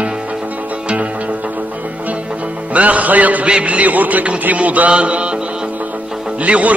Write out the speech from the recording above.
Max ay aṭbib lliɣ ur tlkmt imuḍan, lliɣ ur